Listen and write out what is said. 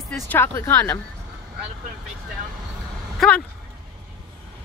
This chocolate condom. I'd put him face down. Come on.